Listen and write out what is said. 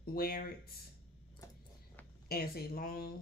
Wear it as a long